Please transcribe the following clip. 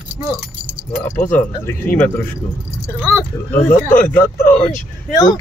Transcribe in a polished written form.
No a pozor, zrychlíme trošku. No zatoč, zatoč.